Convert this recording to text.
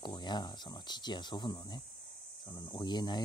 校やその父や祖父のね、そのお家内。